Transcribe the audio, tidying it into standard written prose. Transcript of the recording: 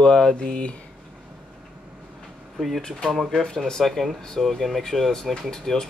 The free YouTube promo gift in a second. So again, make sure that's linking to Dealz